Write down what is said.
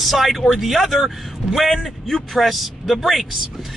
Side or the other when you press the brakes.